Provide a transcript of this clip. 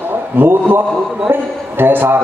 Mut noi, te sar.